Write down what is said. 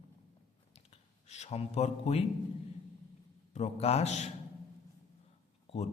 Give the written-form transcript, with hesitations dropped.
সম্পর্কই প্রকাশ করবে।